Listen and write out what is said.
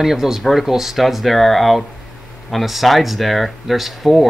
Many of those vertical studs there are out on the sides there. There's 4.